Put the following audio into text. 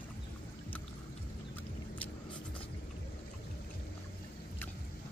(no speech)